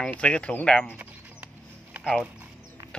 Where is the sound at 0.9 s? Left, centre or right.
Right.